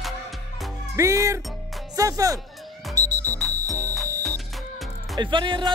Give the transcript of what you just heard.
بير 0. الفريق.